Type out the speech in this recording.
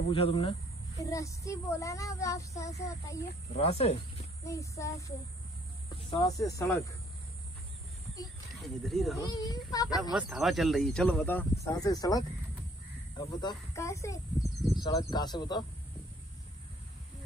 पूछा तुमने? रस्सी बोला ना, अब आप स से बताइए। रा से? नहीं, स से। सा से सड़क। इधर ही रहो, क्या मस्त हवा चल रही है। चलो बताओ, सा से सड़क। अब बताओ। कैसे? सड़क कहाँ से बताओ।